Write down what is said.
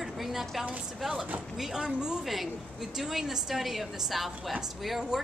To bring that balanced development. We are moving with doing the study of the Southwest. We are working.